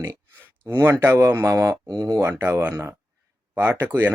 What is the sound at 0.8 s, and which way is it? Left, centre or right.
Speech, right.